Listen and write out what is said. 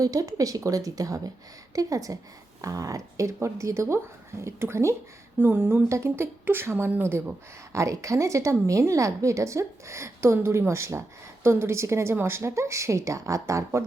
দইটা একটু বেশি করে দিতে হবে, ঠিক আছে। আর এরপর দিয়ে দেবো একটুখানি নুন। নুনটা কিন্তু একটু সামান্য দেবো। আর এখানে যেটা মেন লাগবে এটা হচ্ছে তন্দুরি মশলা, তন্দুরি চিকেনের যে মশলাটা সেইটা। আর তারপর।